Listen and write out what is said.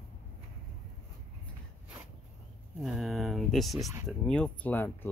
And this is the new plant